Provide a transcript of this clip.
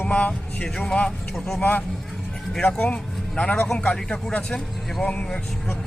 মা, সেজো মা, ছোটো মা, এরকম নানা রকম কালী ঠাকুর আছেন এবং।